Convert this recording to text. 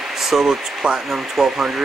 Silit Platinum 1200.